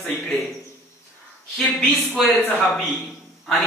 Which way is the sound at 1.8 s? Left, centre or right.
Centre.